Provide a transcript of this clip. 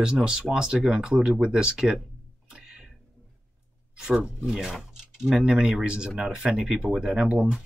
There's no swastika included with this kit for, you know, many, many reasons of not offending people with that emblem.